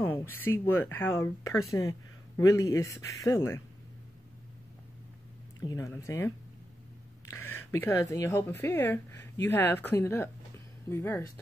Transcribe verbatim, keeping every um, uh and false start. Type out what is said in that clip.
See what how a person really is feeling. You know what I'm saying? Because in your hope and fear, you have clean it up reversed.